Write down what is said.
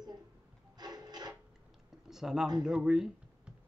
ሰላም ደዊ።